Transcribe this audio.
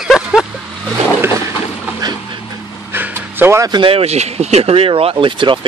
So what happened there was your rear right lifted off the